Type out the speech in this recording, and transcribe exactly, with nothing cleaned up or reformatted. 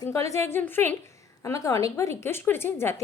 কলেজে একজন ফ্রেন্ড আমাকে অনেকবার রিকোয়েস্ট করেছে যাতে।